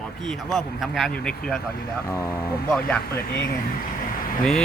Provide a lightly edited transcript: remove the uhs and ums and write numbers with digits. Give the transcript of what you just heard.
พี่ครับว่าผมทำงานอยู่ในเครือเขาอยู่แล้ว อ๋อ ผมบอกอยากเปิดเองไง นี่